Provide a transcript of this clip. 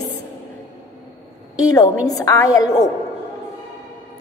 ILO means ILO.